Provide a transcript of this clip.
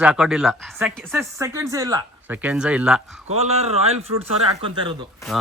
ಹಾಕೊಂಡಿಲ್ಲ. Seconds ಇಲ್ಲ. ಸೆಕೆಂಡ್ಸೇ ಇಲ್ಲ. Kolar royal fruits ಅವರೇ ಹಾಕೊಂತ ಇರೋದು.